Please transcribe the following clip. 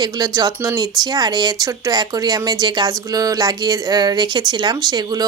সেগুলোর যত্ন নিচ্ছি। আর এই ছোট্ট অ্যাকোরিয়ামে যে গাছগুলো লাগিয়ে রেখেছিলাম সেগুলো।